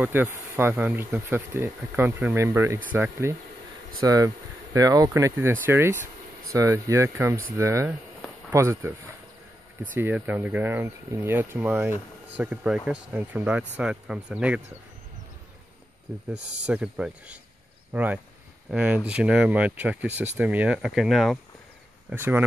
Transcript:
Or 550, I can't remember exactly. So they are all connected in series. So here comes the positive. You can see here down the ground, in here to my circuit breakers, and from that side comes the negative to this circuit breakers. Alright, and as you know, my tracker system here. Okay, now I actually want